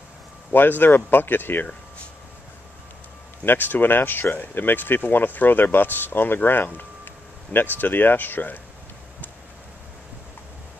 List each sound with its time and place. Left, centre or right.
0.5 s speech: left
3.4 s speech: left